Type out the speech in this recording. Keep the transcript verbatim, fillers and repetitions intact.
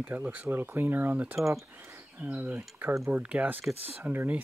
That looks a little cleaner on the top. Uh, the cardboard gaskets underneath.